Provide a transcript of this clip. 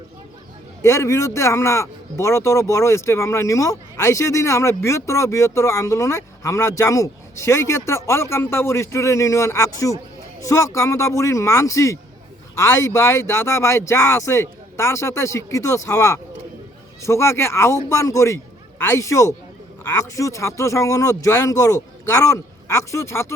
এর বিরুদ্ধে আমরা বড়তর বড় স্টেপ আমরা নিমো। আইসে দিনে আমরা বৃহত্তর বৃহত্তর আন্দোলনে আমরা যামু। সেই ক্ষেত্রে all Kamtapur student union আকসু সব কামতাপুরীর মানসি I ভাই দাদা ভাই যা আছে তার সাথে শিক্ষিত ছাওয়া সোকাকে আহ্বান করি, আইসো আকসু ছাত্র সংগঠন জয়েন করো। কারণ আকসু ছাত্র।